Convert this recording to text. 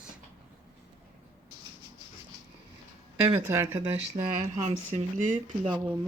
Evet arkadaşlar, hamsili pilavımız.